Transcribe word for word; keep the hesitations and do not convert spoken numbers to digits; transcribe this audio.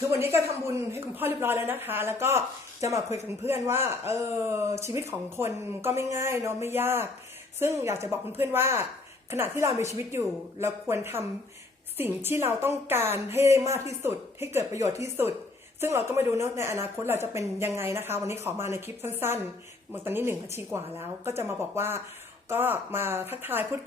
คือวันนี้ก็ทำบุญให้คุณพ่อเรียบร้อยแล้วนะคะ แล้วก็จะมาคุยกับเพื่อนว่าเออชีวิตของคนก็ไม่ง่ายเนาะไม่ยาก ซึ่งอยากจะบอกเพื่อนๆว่า ขณะที่เรามีชีวิตอยู่ เราควรทำสิ่งที่เราต้องการให้ได้มากที่สุด ให้เกิดประโยชน์ที่สุด ซึ่งเราก็ไม่รู้เนอะในอนาคตเราจะเป็นยังไงนะคะ วันนี้ขอมาในคลิปสั้นๆตอนนี้หนึ่งนาทีกว่าแล้ว ก็จะมาบอกว่าก็มาทักทายพูด